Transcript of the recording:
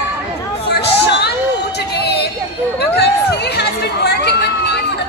For Sean Wu today, because he has been working with me for the